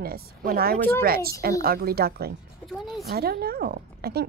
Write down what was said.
When I was wretched and ugly duckling. Which one is he? I don't know. I think